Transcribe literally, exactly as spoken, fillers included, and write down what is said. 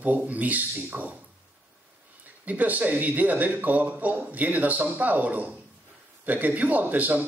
Mistico. Di per sé l'idea del corpo viene da San Paolo, perché più volte San